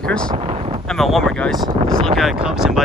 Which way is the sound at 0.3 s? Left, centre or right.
Right.